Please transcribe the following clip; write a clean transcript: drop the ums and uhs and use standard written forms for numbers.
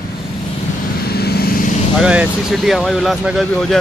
अगर ऐसी सिटी हमारी उल्हासनगर भी हो जाए।